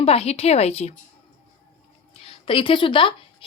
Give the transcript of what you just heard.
बाही ठेवायची. तर इथे सुद्धा.